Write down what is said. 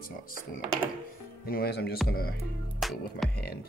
It's not still not good. Anyways, I'm just gonna do it with my hand.